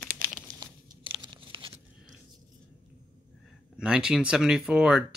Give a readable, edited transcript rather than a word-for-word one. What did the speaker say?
1974